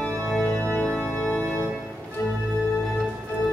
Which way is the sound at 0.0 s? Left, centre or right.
Centre.